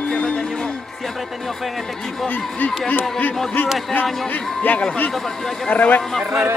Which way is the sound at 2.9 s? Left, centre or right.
Left.